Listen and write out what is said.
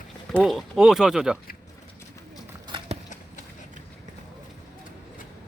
오, 오, 좋아, 좋아, 좋아.